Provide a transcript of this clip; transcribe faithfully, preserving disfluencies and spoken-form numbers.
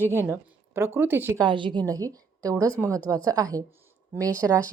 घेणं, प्रकृतीची काळजी घेणंही तेवढंच महत्त्वाचं आहे. मेष राशी.